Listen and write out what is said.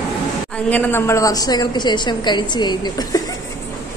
അങ്ങനെ നമ്മൾ വർഷങ്ങൾക്ക് ശേഷം കഴിച്ചു കഴിഞ്ഞു.